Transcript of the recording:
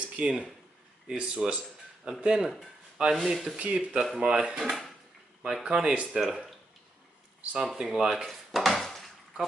Skin issues, and then I need to keep that my canister something like.